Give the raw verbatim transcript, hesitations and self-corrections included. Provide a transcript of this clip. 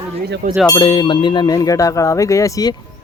તમે જોઈ શકો છો, આપણે મંદિરના મેઇન ગેટ આગળ આવી ગયા છીએ.